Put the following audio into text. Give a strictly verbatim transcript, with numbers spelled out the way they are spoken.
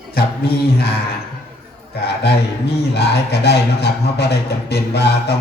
ครับมีหา ก็ได้มีหลายก็ได้นะครับเพราะบ่ได้จำเป็นว่าต้อง